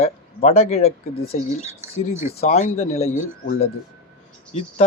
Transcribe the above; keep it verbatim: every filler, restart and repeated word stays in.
வடகிழக்கு திசையில் சிறிது சாய்ந்த நிலையில் உள்ளது. இத்த.